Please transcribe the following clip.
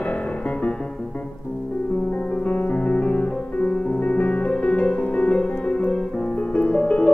(no speech)